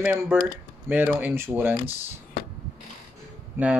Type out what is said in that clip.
Remember, merong insurance na.